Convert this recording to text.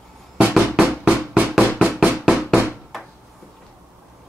(no speech)